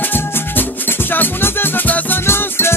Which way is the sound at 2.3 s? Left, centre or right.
Left.